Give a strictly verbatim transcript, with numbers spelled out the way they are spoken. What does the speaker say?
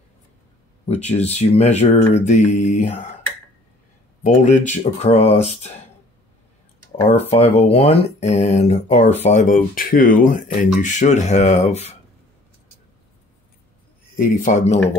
Which is you measure the voltage across R five oh one and R five oh two, and you should have eighty-five millivolts.